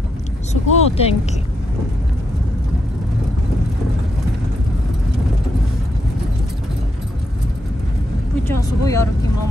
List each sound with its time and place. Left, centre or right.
0.5 s speech: centre
8.5 s speech: centre